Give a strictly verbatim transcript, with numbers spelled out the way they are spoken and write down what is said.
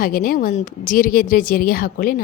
ಹಾಗೆಯೇ ಒಂದು ಜೀರಿಗೆ ಇದ್ದರೆ ಜೀರಿಗೆ ಹಾಕ್ಕೊಳ್ಳಿ.